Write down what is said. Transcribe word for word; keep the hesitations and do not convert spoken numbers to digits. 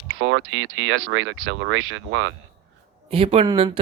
four T T S rate acceleration one. हे पण नंतर.